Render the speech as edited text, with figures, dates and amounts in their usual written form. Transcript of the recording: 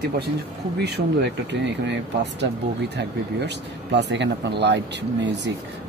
দেখতে পাচ্ছেন খুবই সুন্দর একটা ট্রেন। এখানে 5টা বগি থাকবে ভিউয়ার্স, প্লাস এখানে আপনার লাইট, মিউজিক।